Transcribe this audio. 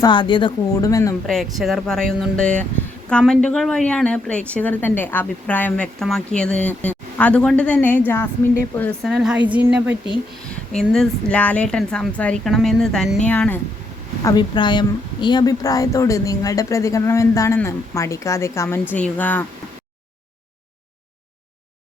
സാധ്യത കൂടുമെന്നും പ്രേക്ഷകർ പറയുന്നുണ്ട്. കമന്റുകൾ വഴിയാണ് പ്രേക്ഷകർ തന്റെ അഭിപ്രായം വ്യക്തമാക്കിയത്. അതുകൊണ്ട് തന്നെ ജാസ്മിന്റെ പേഴ്സണൽ ഹൈജീനിനെ പറ്റി ഇന്ന് ലാലേട്ടൻ സംസാരിക്കണമെന്ന് തന്നെയാണ് അഭിപ്രായം. ഈ അഭിപ്രായത്തോട് നിങ്ങളുടെ പ്രതികരണം എന്താണെന്ന് മടിക്കാതെ കമൻറ്റ് ചെയ്യുക.